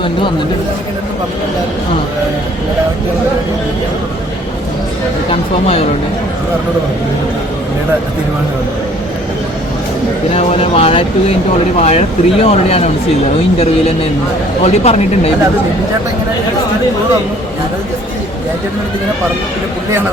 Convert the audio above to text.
എന്ത് വന്നിട്ട് പറഞ്ഞിട്ടുണ്ടായിരുന്നു. ഡയറക്റ്റ്. കൺഫേം ആയോ ഓൾറെഡി? പുള്ളിയുടെ തീരുമാനമാണ്. പിന്നെ അതുപോലെ വാഴ 2 കഴിഞ്ഞിട്ട് ഓൾറെഡി വാഴ 3 ഓൾറെഡി അനൗൺസ് ചെയ്തു. അത് ഇന്റർവ്യൂവിൽ തന്നെ ഓൾറെഡി പറഞ്ഞിട്ടുണ്ടായി. അല്ല, അത് നിതിൻ ചേട്ടൻ ഇങ്ങനെ ജസ്റ്റ് ഒരു ക്ലൂ തന്നു. ഞാനത് ജസ്റ്റ് ഞാൻ ചേട്ടനടുത്ത് ഇങ്ങനെ പറഞ്ഞു. പിന്നെ പുള്ളിയാണ്.